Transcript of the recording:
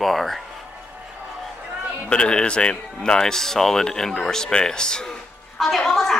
Bar. But it is a nice, solid indoor space. Okay, one more time.